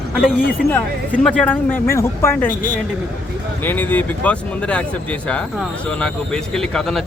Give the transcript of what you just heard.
అంటే ఈ సినిమా చేయడానికి main hook point ఏంటి మీకు? నేను ఇది బిగ్ బాస్ ముందరే యాక్సెప్ట్ చేశా. సో నాకు బేసికలీ కథ.